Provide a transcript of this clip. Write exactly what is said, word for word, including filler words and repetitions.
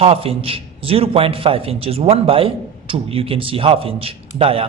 Half inch, zero point five inches, one by two, you can see half inch dia.